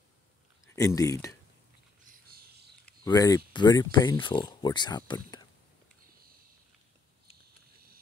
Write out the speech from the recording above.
Indeed, very, very painful what's happened.